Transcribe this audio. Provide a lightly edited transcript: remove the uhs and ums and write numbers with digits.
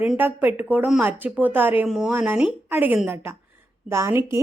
గోరింటాకు పెట్టుకోవడం మర్చిపోతారేమో అనని అడిగిందట. దానికి.